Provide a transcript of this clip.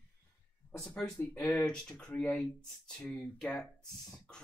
I suppose the urge to create, to get